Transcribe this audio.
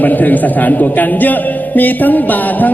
บันเทิงสถานกว่ากันเยอะ มีทั้งบาร์ทั้ง